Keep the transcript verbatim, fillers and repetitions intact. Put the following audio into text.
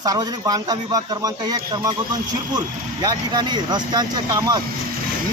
सार्वजनिक बांधकाम विभाग क्रमांक एक, क्रमांक दोन, शिरपूर या ठिकाणी रस्त्यांचे कामात.